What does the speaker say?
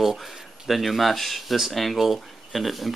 Then you match this angle in